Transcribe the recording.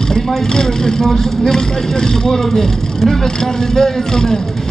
Ремонтируют их на высочайшем уровне, любят Харли Дэвидсоны.